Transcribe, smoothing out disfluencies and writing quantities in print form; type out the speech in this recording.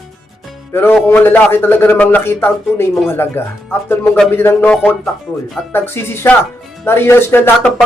Pero kung ang lalaki talaga namang nakita ang tunay mong halaga, after mong gamitin ng no contact rule at nagsisi siya, na-realize niya lahat ng